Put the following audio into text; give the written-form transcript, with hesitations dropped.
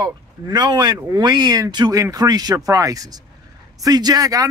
Knowing when to increase your prices. See, Jack, I